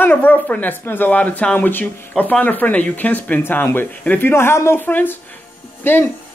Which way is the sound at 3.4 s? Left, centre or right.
Left.